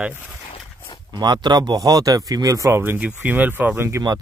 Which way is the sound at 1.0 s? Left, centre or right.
Right.